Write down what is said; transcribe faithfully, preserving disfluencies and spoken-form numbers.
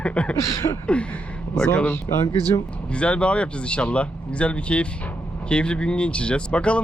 Bakalım. Kankacığım. Güzel bir av yapacağız inşallah. Güzel bir keyif. Keyifli bir gün geçireceğiz. Bakalım.